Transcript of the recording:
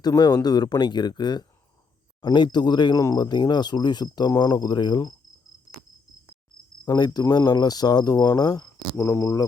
அனைத்துமே வந்து விற்பனைக்கு இருக்குது. அனைத்து குதிரைகளும் பார்த்திங்கன்னா சுழி சுத்தமான குதிரைகள். அனைத்துமே நல்ல சாதுவான குணமுள்ள.